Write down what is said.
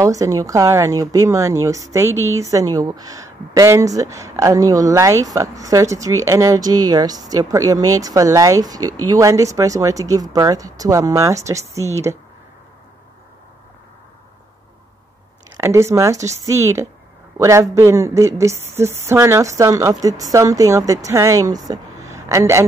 House, a new car, a new Beamer, a new Mercedes, a new Benz, a new life, a 33 energy, your mate for life. You and this person were to give birth to a master seed. And this master seed would have been the son of something of the times. And